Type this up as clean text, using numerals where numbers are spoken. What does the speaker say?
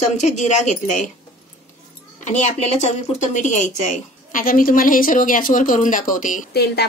चमचा जिरा घेतलाय आणि आपल्याला चवीपुरतं मीठ घ्यायचं आहे. आता मी तुम्हाला हे सर्व गॅसवर करून दाखवते. तेल.